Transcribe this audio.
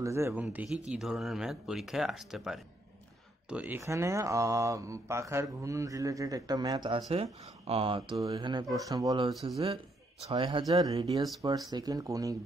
যাই এবং দেখি কী ধরনের ম্যাথ পরীক্ষায় আসতে পারে। তো এখানে পাখার ঘূর্ণন রিলেটেড একটা ম্যাথ আছে। তো এখানে প্রশ্ন বলা হয়েছে যে 6000 radius per second কনিক।